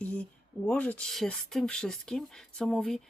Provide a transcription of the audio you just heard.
I ułożyć się z tym wszystkim, co mówi,